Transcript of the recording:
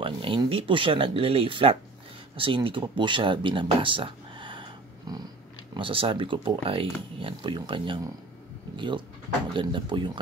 Niya. Hindi po siya nagle-lay flat kasi hindi ko pa po siya binabasa. Masasabi ko po ay yan po yung kanyang gilt. Maganda po yung